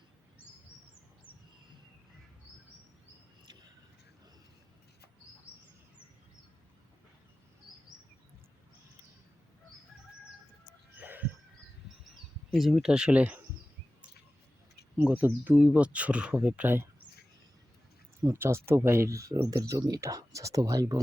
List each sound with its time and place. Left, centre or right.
11.0 s a sound: right
12.5 s speech: centre
15.0 s speech: right
18.3 s speech: right